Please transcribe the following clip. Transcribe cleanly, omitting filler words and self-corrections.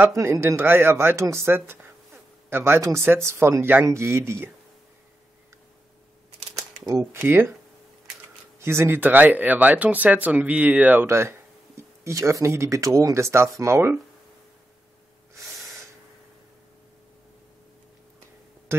In den drei Erweiterungssets von Young Jedi. Okay. Hier sind die drei Erweiterungssets und wie oder ich öffne hier die Bedrohung des Darth Maul.